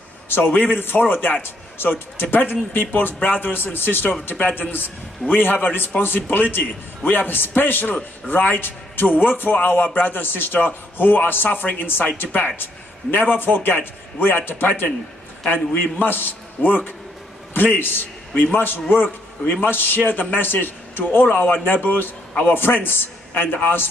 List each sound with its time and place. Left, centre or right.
0.3 s a man's voice: left